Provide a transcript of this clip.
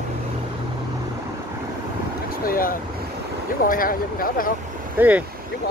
Actually, you ngồi hả? You thả ra không? Cái gì?